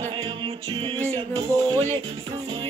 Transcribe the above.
Я мучаюсь от боли.